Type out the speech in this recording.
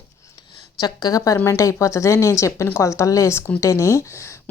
చక్కగా పర్మనెంట్ అయిపోతుంది నేను చెప్పిన కొలతల్లో వేసుకుంటేనే.